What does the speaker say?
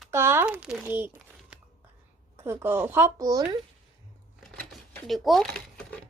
아까 여기 그거 화분, 그리고.